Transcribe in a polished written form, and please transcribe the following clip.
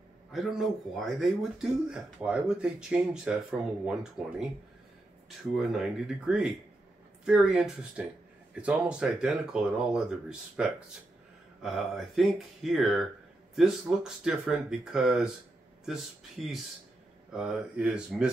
I don't know why they would do that. Why would they change that from a 120 to a 90 degree? Very interesting. It's almost identical in all other respects. I think here, this looks different because this piece is missing.